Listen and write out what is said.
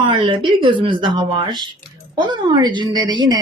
Bir gözümüz daha var. Onun haricinde de yine